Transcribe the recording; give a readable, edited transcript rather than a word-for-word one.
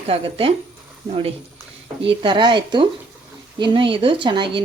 ಆಗುತ್ತೆ ನೋಡಿ, ಈ ಥರ ಆಯಿತು. ಇನ್ನು ಇದು ಚೆನ್ನಾಗಿ.